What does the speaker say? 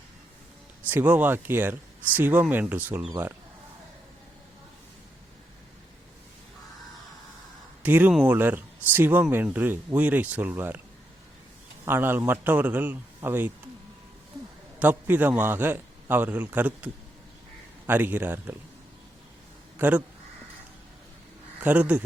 சிவவாக்கியர் சிவம் என்று சொல்வார். திருமூலர் சிவம் என்று உயிரை சொல்வார். ஆனால் மற்றவர்கள் அவை தப்பிதமாக அவர்கள் கருத்து அறிகிறார்கள், கருதுகிறார்கள்.